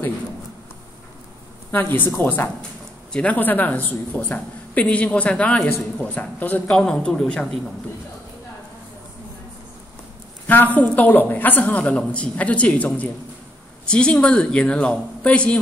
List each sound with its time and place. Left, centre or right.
1.7 s a woman's voice: left; by 7.4 s centre
10.4 s a woman's voice: left